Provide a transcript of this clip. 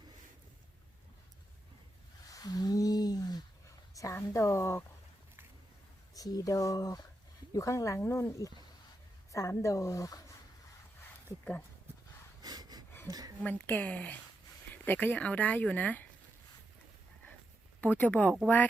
นี่ สามดอก สี่ดอก อยู่ข้างหลังนู่นอีก สามดอก ปิดก่อน มันแก่ แต่ก็ยังเอาได้อยู่นะ ปูจะบอกว่า